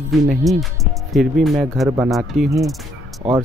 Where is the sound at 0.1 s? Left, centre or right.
Centre.